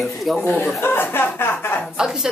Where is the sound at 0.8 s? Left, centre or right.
Left.